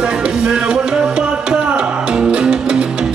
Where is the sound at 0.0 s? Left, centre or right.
Centre.